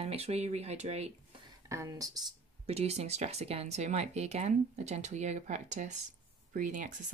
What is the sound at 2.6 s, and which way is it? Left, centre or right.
A woman's voice, right.